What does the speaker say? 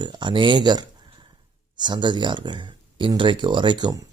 அநேகர் சந்ததியார்கள் இன்றைக்கு வரைக்கும்.